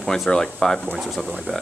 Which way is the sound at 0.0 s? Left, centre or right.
Centre.